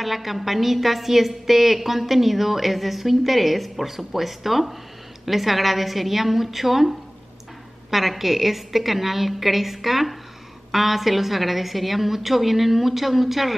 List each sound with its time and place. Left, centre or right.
0.0 s a woman's voice: centre